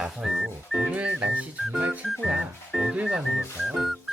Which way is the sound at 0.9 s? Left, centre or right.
Centre.